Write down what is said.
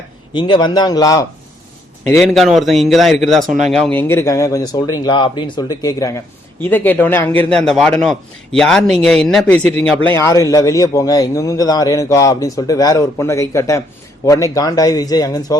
இங்க வந்தாங்களா, ரேணுகான்னு ஒருத்தங்க இங்கே தான் இருக்கிறதா சொன்னாங்க, அவங்க எங்க இருக்காங்க கொஞ்சம் சொல்றீங்களா அப்படின்னு சொல்லிட்டு கேட்குறாங்க. இதை கேட்டோடனே அங்கிருந்து அந்த வார்டனும், யார் நீங்க, என்ன பேசிட்டு இருக்கீங்க அப்படிலாம் யாரும் இல்லை, வெளியே போங்க, இங்க தான் ரேணுகா அப்படின்னு சொல்லிட்டு வேற ஒரு பொண்ணை கை காட்ட உடனே காண்டாயி விஜய் அங்கிருந்து.